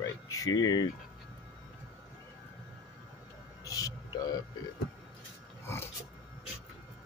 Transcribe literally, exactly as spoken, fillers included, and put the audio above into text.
Right here. Stop it.